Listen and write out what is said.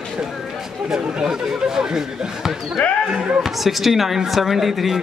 69-73.